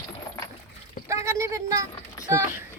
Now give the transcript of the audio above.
টাকা নেবেন না।